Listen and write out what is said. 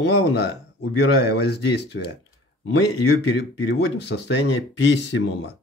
Плавно убирая воздействие, мы ее переводим в состояние пессимума.